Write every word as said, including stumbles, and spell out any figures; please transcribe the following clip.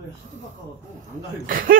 하도 바꿔갖고 안 가리고.